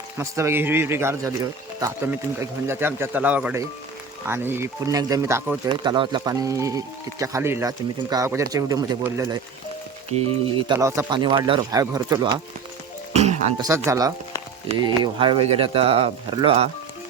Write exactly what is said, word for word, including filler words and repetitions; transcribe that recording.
मस्तपैकी हिरवी हिरवी गार झाली होत. तर आता मी तुमका घेऊन जाते आमच्या तलावाकडे आणि पुन्हा एकदा मी दाखवतोय तलावातलं पाणी कितक्या खाली येईल. तुम्ही तुमका अगोदरच्या व्हिडिओमध्ये बोललेलं आहे की तलावाचं पाणी वाढल्यावर व्हाय भरतलो हा आणि तसाच झाला की व्हाय वगैरे आता भरलो हा.